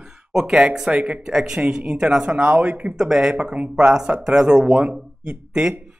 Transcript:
OKEx aí, Exchange Internacional, e CryptoBR para comprar sua Trezor One IT.